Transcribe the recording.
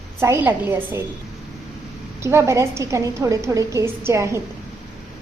चाई लागली असेल किंवा बऱ्याच ठिकाणी थोडे थोडे केस जे आहेत.